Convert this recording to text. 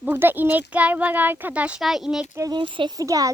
Burada inekler var arkadaşlar. İneklerin sesi geldi.